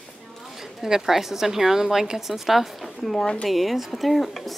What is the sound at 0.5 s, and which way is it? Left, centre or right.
A woman's voice, centre.